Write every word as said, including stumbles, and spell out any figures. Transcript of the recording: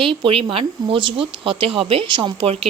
এই পরিমাণ মজবুত হতে হবে সম্পর্কের।